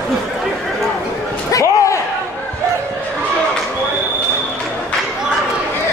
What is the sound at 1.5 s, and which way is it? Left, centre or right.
Slam, left.